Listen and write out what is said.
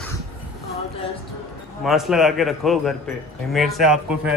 Mask लगा के रखो घर पे, मेरे से आपको।